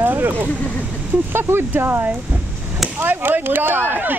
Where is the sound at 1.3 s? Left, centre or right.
Right.